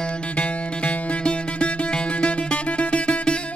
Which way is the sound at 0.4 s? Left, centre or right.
Left.